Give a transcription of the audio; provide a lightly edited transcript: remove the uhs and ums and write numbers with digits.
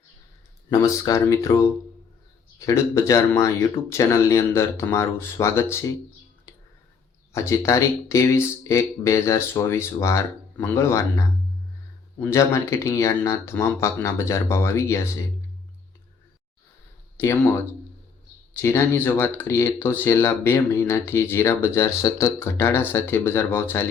નમસ્કાર મિત્રો, ખેડૂત બજારમાં યુટ્યુબ ચેનલની અંદર તમારું સ્વાગત છે. આજે તારીખ 23/1/2024, વાર મંગળવારના ઊંઝા માર્કેટિંગ યાર્ડના તમામ પાકના બજાર ભાવ આવી ગયા છે. તેમજ જીરાની જો વાત કરીએ તો છેલ્લા 2 મહિનાથી જીરા બજાર સતત ઘટાડા સાથે બજાર ભાવ ચાલી.